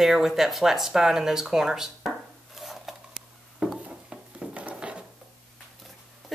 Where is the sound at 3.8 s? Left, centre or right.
Right.